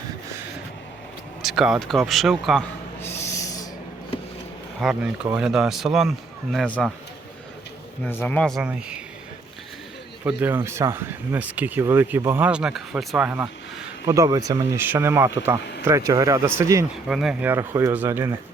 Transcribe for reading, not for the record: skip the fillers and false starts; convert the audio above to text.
Цікава така обшивка. Гарненько виглядає салон, не замазаний. Подивимося, наскільки великий багажник Volkswagen. Подобається мені, що нема тут третього ряду сидінь, вони, я рахую, взагалі не.